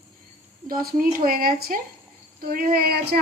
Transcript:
10 minute হয়ে গেছে, তৈরি হয়ে গেছে।